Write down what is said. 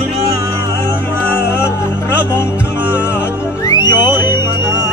Равон кунад ёри ман.